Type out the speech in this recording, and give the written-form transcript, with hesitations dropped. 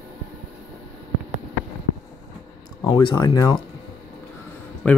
Always hiding out.